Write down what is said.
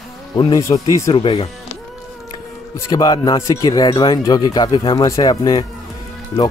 1930 रुपये का। उसके बाद नासिक की रेड वाइन जो कि काफ़ी फेमस है अपने।